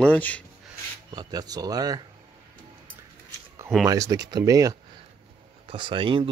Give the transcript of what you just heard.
Volante, lá teto solar. Arrumar isso daqui também, ó. Tá saindo.